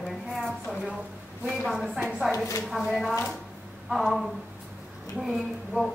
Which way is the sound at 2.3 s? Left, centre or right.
Left.